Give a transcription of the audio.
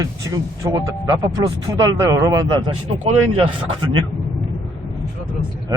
지금 저거 라파 플러스 2 달다 열어봤다. 다 시동 꺼져 있는 줄 알았었거든요. 줄어들었어요.